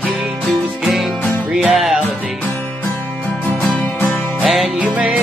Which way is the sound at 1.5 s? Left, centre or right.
Centre.